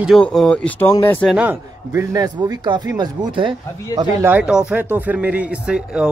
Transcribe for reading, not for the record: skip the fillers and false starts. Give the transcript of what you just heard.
जो स्ट्रॉन्गनेस है ना, बिल्डनेस, वो भी काफ़ी मजबूत है। अभी लाइट ऑफ है तो फिर मेरी इससे।